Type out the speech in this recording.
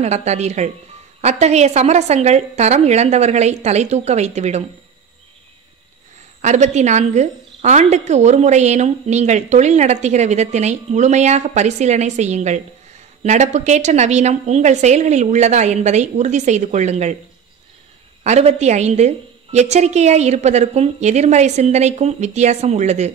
நடத்தாதீர்கள். அத்தகைய சமரசங்கள் தரம் இழந்தவர்களை தலை தூக்க வைத்துவிடும். 64. ஆண்டுக்கு ஒரு முறையேனும் நீங்கள் தொழில் நடத்துகிற விதத்தினை முழுமையாக பரிசீலனை செய்யுங்கள். நடப்புக்கேற்ற நவீனம் உங்கள் செயல்களில் உள்ளதா என்பதை உறுதி செய்து கொள்ளுங்கள். 65. எச்சரிக்கையாய் இருப்பதற்கும் எதிர்மறை சிந்தனைக்கும் வித்தியாசம் உள்ளது.